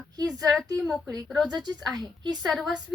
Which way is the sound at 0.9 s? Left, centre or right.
Centre.